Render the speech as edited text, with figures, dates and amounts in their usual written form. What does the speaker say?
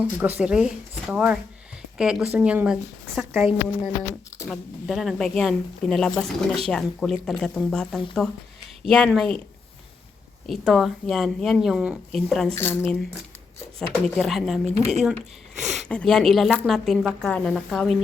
Grocery store. Kaya gusto niyang magsakay muna ng magdala ng bike. Yan, pinalabas ko na siya. Ang kulit talaga tong batang to. Yan, may ito, yan yung entrance namin sa tinitirahan namin. Hindi yun, yan, ila-lock natin baka nanakawin.